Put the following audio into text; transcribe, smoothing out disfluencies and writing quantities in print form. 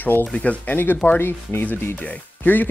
Controls because any good party needs a DJ. Here you can